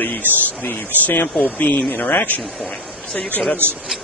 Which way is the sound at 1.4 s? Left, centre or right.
Left.